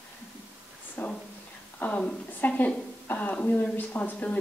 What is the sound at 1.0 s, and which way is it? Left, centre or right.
A woman's voice, left.